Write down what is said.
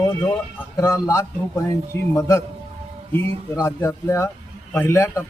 जवळजवळ 11 लाख रुपयांची मदत ही राज्यातल्या पहिल्या टप्प्यात.